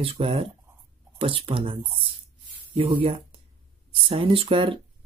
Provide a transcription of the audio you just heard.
Square 55 अंश, ये हो गया। Sine square.